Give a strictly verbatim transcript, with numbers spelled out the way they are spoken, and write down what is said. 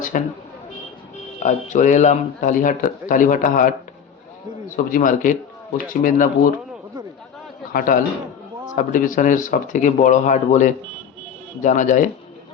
আছেন। আজ চলে এলাম টালিহাট টালিভাটা হাট সবজি মার্কেট, পশ্চিম মেদিনীপুর ঘাটাল সাব ডিভিশনের সব থেকে বড় হাট বলে জানা যায়।